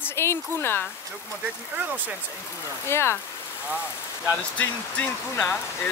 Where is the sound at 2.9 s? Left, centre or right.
Left.